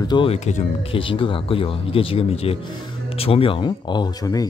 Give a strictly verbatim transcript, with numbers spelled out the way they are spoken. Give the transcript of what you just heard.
도 이렇게 좀 계신 것 같고요. 이게 지금 이제 조명, 어우, 조명이.